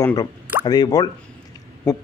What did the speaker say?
தோன்றும். அதேபோல்.